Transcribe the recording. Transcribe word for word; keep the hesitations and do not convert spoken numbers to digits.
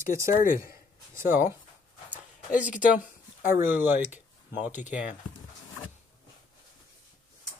Let's get started. So, as you can tell, I really like multicam.